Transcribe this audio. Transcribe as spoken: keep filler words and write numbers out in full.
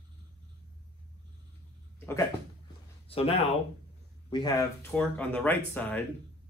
Okay, so now we have torque on the right side.